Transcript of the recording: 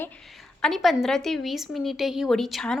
आणि 15 ते 20 मिनिटे ही वडी छान.